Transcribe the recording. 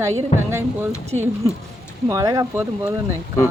தயிர் வெங்காயம் போச்சு, மிளகா போதும் போதும்னு.